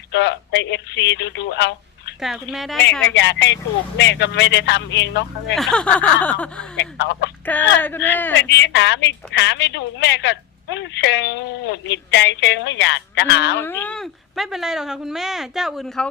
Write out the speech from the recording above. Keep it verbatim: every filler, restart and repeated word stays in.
ก็ไป FC ดูดูๆเอา ค่ะคุณแม่ได้ แม่ ค่ะ ก็อยากให้ถูกแม่ก็ไม่ได้ทำเองเนาะแม่ก็หาเอาจากเขา ค่ะคุณแม่ แต่ดีหาไม่หาไม่ถูกแม่ก็อืมเชิงหงุดหงิดใจเชิงไม่อยากจะหาบางที อืมไม่เป็นไรหรอกค่ะคุณแม่ เจ้าอื่นเขา